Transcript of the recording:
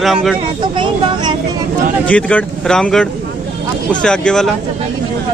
रामगढ़। तो कई गांव ऐसे हैं। जीतगढ़, रामगढ़, उससे आगे वाला।